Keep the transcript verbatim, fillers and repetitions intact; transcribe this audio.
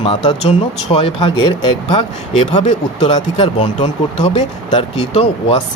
মাতার জন্য ছয় ভাগের এক ভাগ। এভাবে উত্তরাধিকার বন্টন করতে হবে তার কৃত ওয়াসি।